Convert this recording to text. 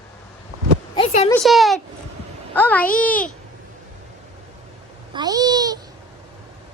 ए Sammy शेठ, ओ भाई, भाई.